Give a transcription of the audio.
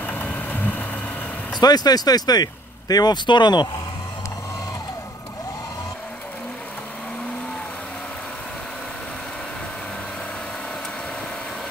Стой, стой, стой, стой! Ты его в сторону.